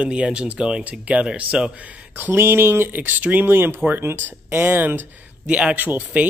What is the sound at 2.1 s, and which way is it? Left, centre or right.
Speech, right.